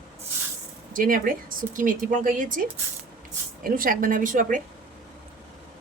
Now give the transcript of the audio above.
જેને આપણે સૂકી મેથી પણ કહીએ છીએ, એનું શાક બનાવીશું આપણે.